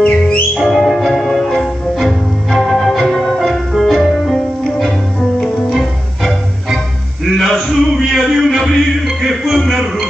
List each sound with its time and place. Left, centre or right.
0.0 s music: left
0.7 s music: centre
5.4 s music: centre
7.2 s a sound: centre